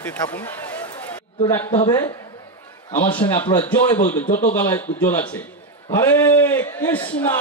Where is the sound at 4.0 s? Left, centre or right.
Left.